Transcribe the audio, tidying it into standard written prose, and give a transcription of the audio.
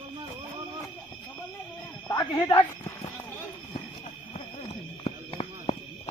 टाक हे टाक.